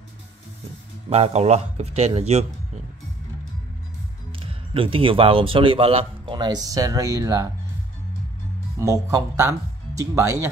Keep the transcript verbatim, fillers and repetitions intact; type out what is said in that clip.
Ba cầu loa, cái phía trên là dương. Đường tín hiệu vào gồm sáu ly ba lăm. Con này series là một không tám chín bảy nha.